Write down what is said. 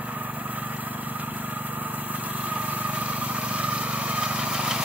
(no speech)